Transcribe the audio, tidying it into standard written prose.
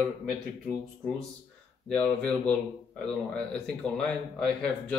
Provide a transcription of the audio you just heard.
Metric 2 screws. They are available, I don't know, I think online. I have just